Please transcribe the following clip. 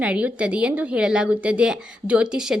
ನಡೆಯುತ್ತದೆ ಎಂದು ಹೇಳಲಾಗುತ್ತದೆ. ಜ್ಯೋತಿಷ್ಯ.